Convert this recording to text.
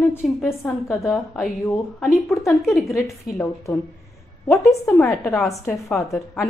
చింపేశాను కదా, అయ్యో అని ఇప్పుడు తనకి రిగ్రెట్ ఫీల్ అవుతుంది. "What is the matter?" asked her father. అని.